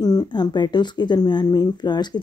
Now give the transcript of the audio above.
इन petals के दरमियान में, इन फ्लावर्स के।